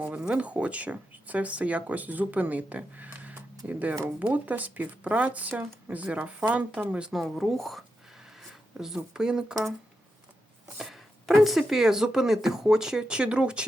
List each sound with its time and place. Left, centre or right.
0.0 s speech: centre
7.1 s speech: centre
8.4 s a sound: centre
9.1 s speech: centre
10.8 s chopping: centre
11.4 s speech: centre